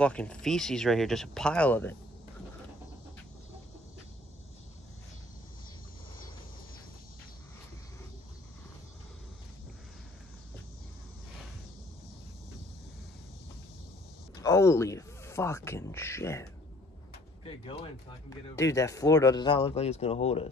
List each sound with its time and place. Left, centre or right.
0.0 s speech: centre
14.3 s a sound: centre
17.5 s speech: centre